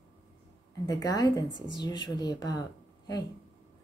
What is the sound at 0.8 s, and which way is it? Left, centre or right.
A woman's voice, centre.